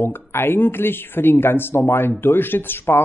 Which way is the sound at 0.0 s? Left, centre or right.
Left.